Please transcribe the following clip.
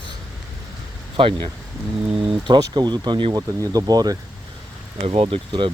Fajnie. Troszkę uzupełniło te niedobory wody, które